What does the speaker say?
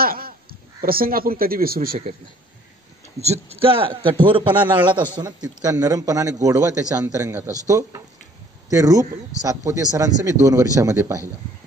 प्रसंग आपण कधी विसरू शकत नाही. जितका कठोरपणा नारळात असतो ना, तितका नरमपणा आणि गोडवा त्याच्या अंतरंगात असतो. ते रूप सातपुते सरांचं मी 2 वर्षामध्ये पाहिलं.